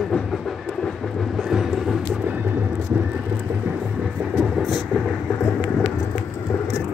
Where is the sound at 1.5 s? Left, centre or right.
Centre.